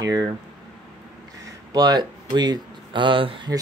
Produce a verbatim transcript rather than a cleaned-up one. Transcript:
Here. But we, uh, here's